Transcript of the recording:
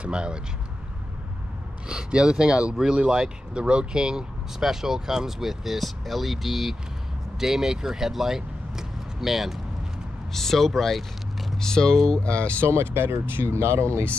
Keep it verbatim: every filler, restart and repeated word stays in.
To mileage. The other thing I really like, the Road King Special comes with this L E D Daymaker headlight. Man, so bright, so, uh, so much better to not only